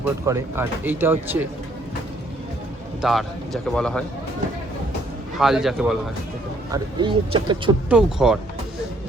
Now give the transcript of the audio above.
করে। আর এইটা হচ্ছে দ্বার যাকে বলা হয়, হাল যাকে বলা হয়। আর এই হচ্ছে একটা ছোট্ট ঘর।